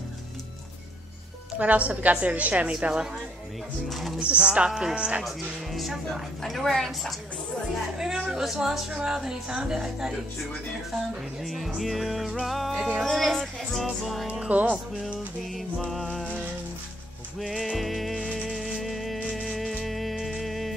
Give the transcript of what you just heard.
What else have you got there to show me, Bella? This is stocking stuff. Underwear and socks. Remember it was lost for a while, then he found it? I thought he found it. Anything else? Cool. Will be miles away.